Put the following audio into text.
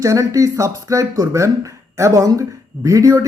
চ্যানেলটি সাবস্ক্রাইব করবেন এবং ভিডিওটি।